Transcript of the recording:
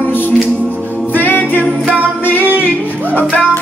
She's thinking about me, about.